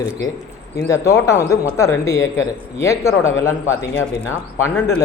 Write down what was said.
இருக்குது. இந்த தோட்டம் வந்து மொத்தம் 2 ஏக்கர். ஏக்கரோட விலைன்னு பார்த்தீங்க அப்படின்னா 12.